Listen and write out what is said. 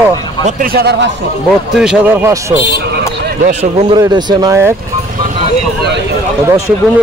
32,500। 32,500। দর্শক বন্ধুরা, এটা হচ্ছে নায়ক। তো দর্শক বন্ধুরা।